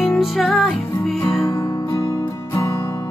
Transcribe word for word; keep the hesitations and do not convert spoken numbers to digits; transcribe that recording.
I feel.